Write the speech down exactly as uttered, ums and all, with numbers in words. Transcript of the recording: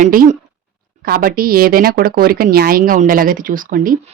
అండి. కాబట్టి ఏదైనా కూడా కోరిక న్యాయంగా ఉండేలాగైతే చూసుకోండి.